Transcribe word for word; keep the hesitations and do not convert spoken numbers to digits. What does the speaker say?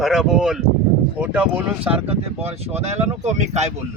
खरं बोल, खोटं बोलून सारखं ते बॉल शोधायला नको मी काय बोललो.